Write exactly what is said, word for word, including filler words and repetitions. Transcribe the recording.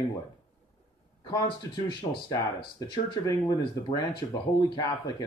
England. Constitutional status. The Church of England is the branch of the Holy Catholic.